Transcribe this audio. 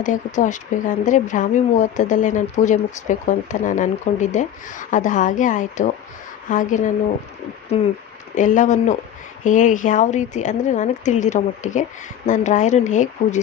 ಆಗುತ್ತೋ ಅಷ್ಟು ಬೇಗ, ಅಂದರೆ ಬ್ರಾಹ್ಮಿ ಮುಹೂರ್ತದಲ್ಲೇ ನಾನು ಪೂಜೆ ಮುಗಿಸ್ಬೇಕು ಅಂತ ನಾನು ಅಂದ್ಕೊಂಡಿದ್ದೆ. ಅದು ಹಾಗೆ ಆಯಿತು. ಹಾಗೆ ನಾನು ಎಲ್ಲವನ್ನು ಯಾವ ರೀತಿ ಅಂದರೆ ನನಗೆ ತಿಳಿದಿರೋ ಮಟ್ಟಿಗೆ ನಾನು ರಾಯರನ್ನು ಹೇಗೆ.